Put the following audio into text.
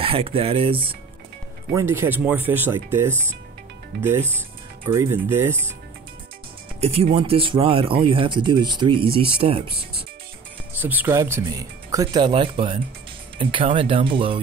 Heck that is? Wanting to catch more fish like this, this, or even this? If you want this rod, all you have to do is 3 easy steps. Subscribe to me, click that like button, and comment down below.